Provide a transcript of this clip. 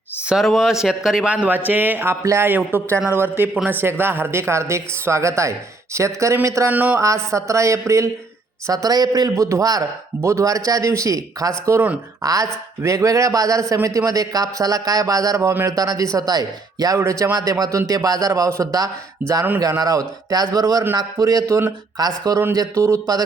सर्व शेतकरी बांधवाचे आपल्या यूट्यूब चॅनलवरती पुन्हा एकदा हार्दिक हार्दिक स्वागत आहे. शेतकरी मित्रांनो, आज 17 एप्रिल, 17 एप्रिल बुधवार, बुधवारच्या दिवशी खास करून आज वेगवेगळ्या बाजार समितीमध्ये कापसाला काय बाजारभाव मिळताना दिसत आहे, या व्हिडिओच्या माध्यमातून ते बाजारभावसुद्धा जाणून घेणार आहोत. त्याचबरोबर नागपूर येथून खास करून जे तूर उत्पादक.